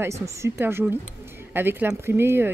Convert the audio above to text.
Ils sont super jolis. Avec l'imprimé.